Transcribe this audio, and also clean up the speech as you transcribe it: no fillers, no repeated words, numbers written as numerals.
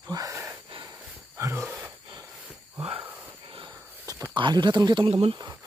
Wah. Aduh. Wah. Cepat kali datang dia teman-teman.